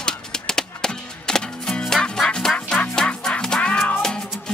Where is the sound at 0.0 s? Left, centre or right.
Centre.